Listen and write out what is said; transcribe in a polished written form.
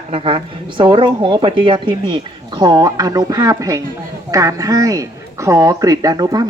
นะคะ โสโรโหปัจจยทิมิ ขออานุภาพแห่งการให้ ขอกฤษอานุภาพ